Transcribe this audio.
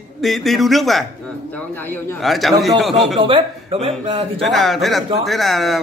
Đi đun nước về. Chào nhà yêu nha. Đấy, chào đầu bếp thì thế là.